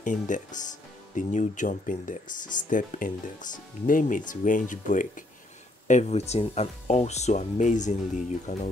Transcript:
Index, the new jump index, step index, name it, range break, everything. And also amazingly, you can